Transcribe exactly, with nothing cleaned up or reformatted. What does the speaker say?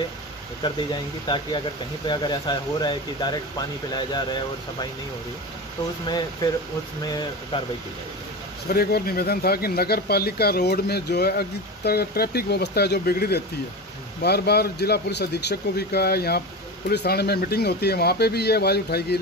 कर दी जाएंगी, ताकि अगर कहीं पे अगर ऐसा हो रहा है कि डायरेक्ट पानी पिलाया जा रहा है और सफाई नहीं हो रही, तो उसमें फिर उसमें कार्रवाई की जाएगी। सर, एक और निवेदन था कि नगर पालिका रोड में जो है अधिकतर ट्रैफिक व्यवस्था है जो बिगड़ी रहती है, बार बार जिला पुलिस अधीक्षक को भी कहा, यहाँ पुलिस थाने में मीटिंग होती है, वहाँ पे भी ये आवाज़ उठाई गई।